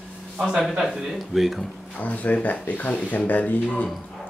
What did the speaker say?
How's the appetite today? Very come. It's very bad. It can barely.